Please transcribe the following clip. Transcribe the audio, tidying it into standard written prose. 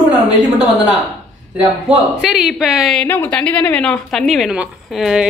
நான் வெளியே மட்டும் வந்தனா சரி அப்போ. சரி, இப்போ என்ன உங்களுக்கு தண்ணி தானே வேணும்? தண்ணி வேணுமா?